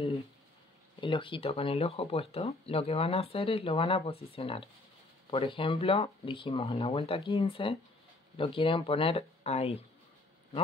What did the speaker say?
El ojito con el ojo puesto, lo que van a hacer es lo van a posicionar. Por ejemplo, dijimos en la vuelta 15, lo quieren poner ahí, ¿no?